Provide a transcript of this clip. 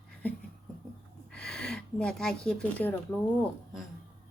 แม่ถ่ายคลิปซื่อๆดอกลูก